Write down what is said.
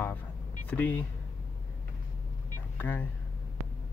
3. Okay.